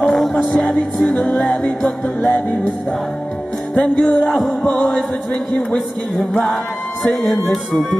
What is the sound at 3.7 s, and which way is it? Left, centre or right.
Music, left.